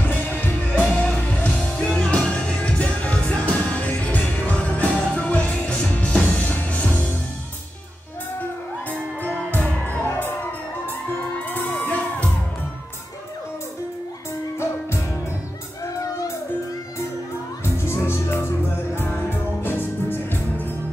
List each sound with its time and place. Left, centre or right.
0.0 s music: left
9.5 s music: left
11.5 s music: left
17.8 s music: left